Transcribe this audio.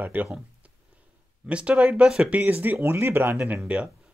At your home. Mr. Right by Phippy is the only brand in India